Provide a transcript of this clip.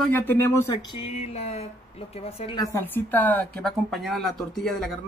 Ya tenemos aquí lo que va a ser la salsita que va a acompañar a la tortilla de la garnacha.